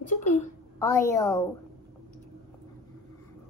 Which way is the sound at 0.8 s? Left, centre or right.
Centre.